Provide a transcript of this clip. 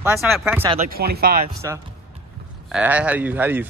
Last night at practice, I had like 25, so. How do you